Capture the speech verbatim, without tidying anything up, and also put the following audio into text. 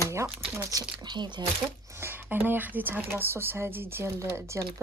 هنايا نحيد هادو. هنايا خديت هاد la sauce هادي ديال ديال.